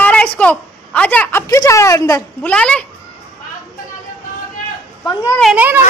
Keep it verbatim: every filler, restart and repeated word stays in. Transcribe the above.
रहा है इसको, आजा। अब क्यों जा रहा है अंदर, बुला ले। पंगे लेने ना।